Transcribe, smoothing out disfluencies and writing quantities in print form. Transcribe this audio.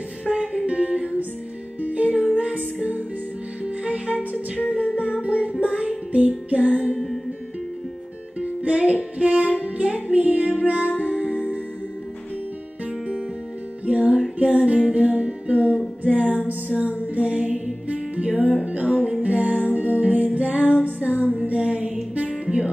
Frightened me, those little rascals. I had to turn them out with my big gun. They can't get me and run. You're gonna go down someday. You're going down, going down someday. You're